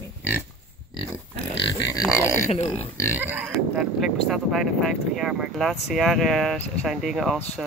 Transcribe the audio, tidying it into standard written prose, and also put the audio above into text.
Niet lekker genoeg. Nou, de plek bestaat al bijna 50 jaar, maar de laatste jaren zijn dingen als